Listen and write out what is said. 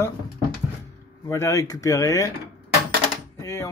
On va les récupérer et on